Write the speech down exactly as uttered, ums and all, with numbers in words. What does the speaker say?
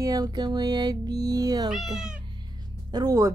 Белка моя, белка. Робби.